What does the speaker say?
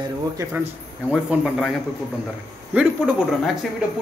சரி okay friends, என் wife phone பண்ணுறாங்க, போய் கூப்பிட்டு வந்துடுறேன். வீடு போட்டு போட்டுறேன், மேக்ஸிமம் வீடை.